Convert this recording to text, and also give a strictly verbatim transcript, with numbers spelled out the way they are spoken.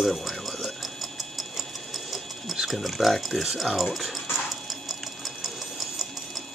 Other way with it. I'm just gonna back this out.